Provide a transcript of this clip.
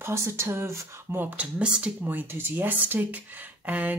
positive, more optimistic, more enthusiastic, and